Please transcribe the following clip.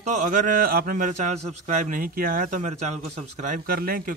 तो अगर आपने मेरा चैनल सब्सक्राइब नहीं किया है तो मेरे चैनल को सब्सक्राइब कर लें, क्योंकि।